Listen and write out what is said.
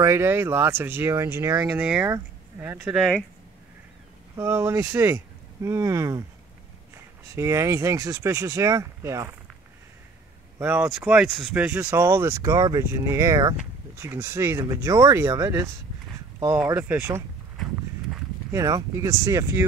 Day, lots of geoengineering in the air. And today, well, let me see. See anything suspicious here? Yeah. Well, it's quite suspicious, all this garbage in the air that you can see. The majority of it is all artificial. You know, you can see a few